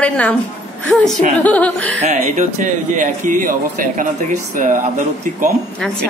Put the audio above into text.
নাম। হ্যাঁ, এটা হচ্ছে ওই যে একই অবস্থা, 1 আনা থেকে আধা রত্তি কম।